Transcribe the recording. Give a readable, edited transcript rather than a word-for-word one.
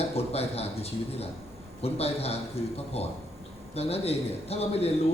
และผลปลายทางคือชีวิตนิรันดร์ผลปลายทางคือพระพร ดังนั้นเองเนี่ยถ้าเราไม่เรียนรู้